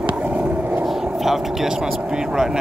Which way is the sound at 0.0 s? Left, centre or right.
Right.